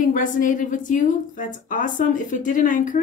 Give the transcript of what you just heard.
Resonated with you, that's awesome. If it didn't, I encourage